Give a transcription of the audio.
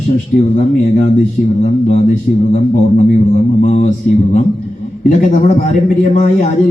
ഷഷ്ടി വ്രതം, ഏകാദശി വ്രതം, ദ്വാദശി വ്രതം, പൗർണമി വ്രതം, അമാവാസ്യ വ്രതം, ഇതൊക്കെ നമ്മുടെ പാരമ്പര്യമായി.